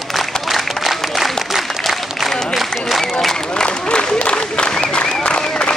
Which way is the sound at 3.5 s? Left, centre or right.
Left.